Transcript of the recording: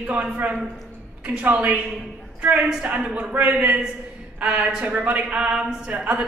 Gone from controlling drones to underwater rovers, to robotic arms to other